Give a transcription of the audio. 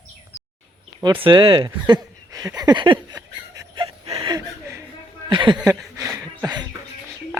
উঠছে।